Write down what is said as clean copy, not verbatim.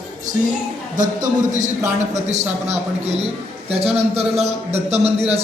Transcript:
श्री दत्तमूर्तीची प्राणप्रतिष्ठापना आपण केली. त्याच्यानंतरला दत्त मंदिराची.